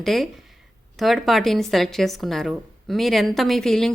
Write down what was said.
అంటే థర్డ్ పార్టీని సెలెక్ట్ చేసుకున్నారు. మీరెంత మీ ఫీలింగ్స్.